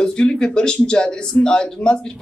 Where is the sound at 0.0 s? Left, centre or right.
Centre.